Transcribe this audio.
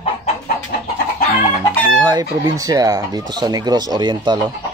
Buhay probinsya dito sa Negros Oriental, oh.